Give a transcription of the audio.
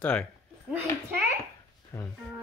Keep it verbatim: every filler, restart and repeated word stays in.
Tak. My turn? Hmm.